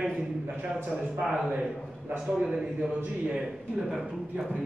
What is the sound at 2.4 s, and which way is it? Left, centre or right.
Speech, centre.